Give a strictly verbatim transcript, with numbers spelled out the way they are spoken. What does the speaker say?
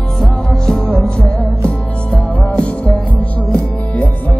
Zobaczyłem cię, stałaś w tęczy, jak.